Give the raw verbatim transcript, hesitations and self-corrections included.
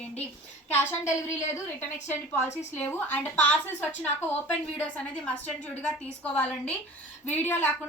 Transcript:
Cash on delivery లేదు, return exchange policies లేవు. And parcels వచ్చినాక ఓపెన్ వీడియోస్ అనేది మస్ట్ అండ్ షుడ్గా తీసుకోవాలండి. వీడియో లేకుండా.